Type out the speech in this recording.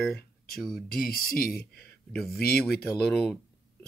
To DC, the V with a little